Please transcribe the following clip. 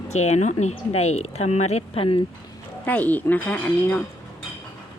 แก่เนาะนี่ได้ทำเมล็ดพันธุ์ ได้อีกนะคะ อันนี้เนาะ